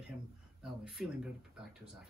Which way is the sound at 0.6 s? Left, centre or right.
Centre.